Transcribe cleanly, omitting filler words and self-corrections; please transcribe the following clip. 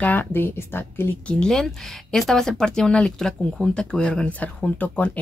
De esta Kelly Quinlan. Esta va a ser parte de una lectura conjunta que voy a organizar junto con